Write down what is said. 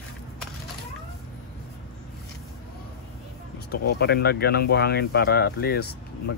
Gusto ko pa rin lagyan ng buhangin para at least.